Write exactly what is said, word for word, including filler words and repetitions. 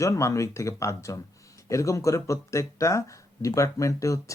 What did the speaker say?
মানবিক থেকে পাঁচজন, এরকম করে প্রত্যেকটা ডিপার্টমেন্টে হচ্ছে।